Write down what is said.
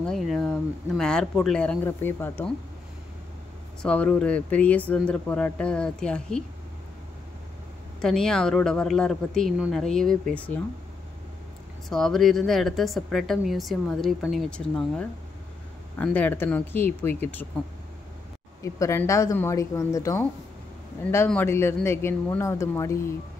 நம்ம ஏர்போர்ட்டில் இறங்குறப்பயே பார்த்தோம். ஸோ அவர் ஒரு பெரிய சுதந்திர போராட்ட தியாகி. தனியாக அவரோட வரலாறை பற்றி இன்னும் நிறையவே பேசலாம். ஸோ அவர் இருந்த இடத்த செப்பரேட்டாக மியூசியம் மாதிரி பண்ணி வச்சுருந்தாங்க. அந்த இடத்த நோக்கி போய்கிட்டு இருக்கோம். இப்போ ரெண்டாவது மாடிக்கு வந்துட்டோம். ரெண்டாவது மாடியிலேருந்து எகெயின் மூணாவது மாடி.